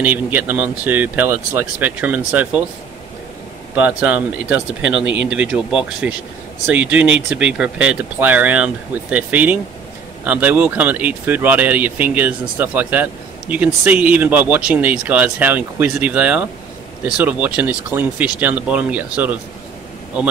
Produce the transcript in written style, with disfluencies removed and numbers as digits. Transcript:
Even get them onto pellets like Spectrum and so forth, but it does depend on the individual boxfish, so you do need to be prepared to play around with their feeding. They will come and eat food right out of your fingers and stuff like that. You can see even by watching these guys how inquisitive they are. They're sort of watching this clingfish down the bottom, sort of